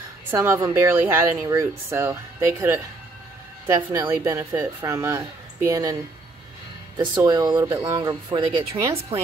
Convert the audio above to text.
Some of them barely had any roots, so they could definitely benefit from being in the soil a little bit longer before they get transplanted.